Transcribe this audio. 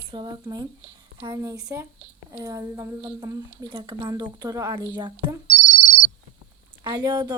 Kusura bakmayın. Her neyse. Bir dakika, ben doktoru arayacaktım. Alo.